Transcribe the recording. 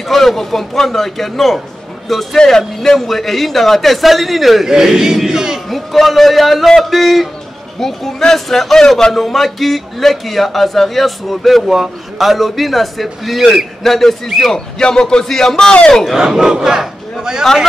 Sikoyo kocomprendre ke non, dossier ya Minembwe eyindaka te, esali nini? Mokolo ya lobi, bourgmestre oyo banomaki leki ya Azarias Ruberwa alobi na se plier na décision ya mokonzi ya mboka.